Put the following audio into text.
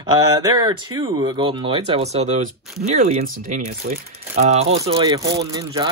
There are two Golden Lloyds. I will sell those nearly instantaneously. Also a whole Ninja.